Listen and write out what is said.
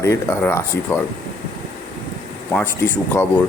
রাশিফল। পাঁচটি সুখবর।